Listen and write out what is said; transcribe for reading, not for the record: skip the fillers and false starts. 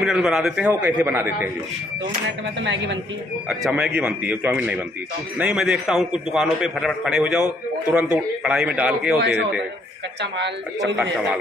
Minute में बना देते हैं, वो कैसे बना देते हैं जो? 2 मिनट में तो मैगी बनती है। अच्छा, मैगी बनती है, चाउमीन नहीं बनती। नहीं, मैं देखता हूँ कुछ दुकानों पे फटाफट खड़े हो जाओ, तुरंत कढ़ाई में डाल के और दे देते हैं। कच्चा माल। अच्छा, कच्चा माल।